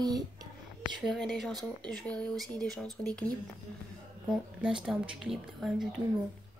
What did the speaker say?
Je ferai des chansons, je ferai aussi des chansons, des clips. Bon, là c'était un petit clip de rien du tout, bon.